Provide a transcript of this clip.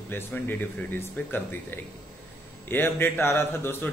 Placement DD free dish पे कर दी जाएगी। ये अपडेट आ रहा था दोस्तों।